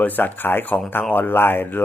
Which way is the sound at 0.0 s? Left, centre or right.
Left.